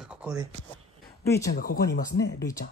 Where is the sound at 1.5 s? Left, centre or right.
Left.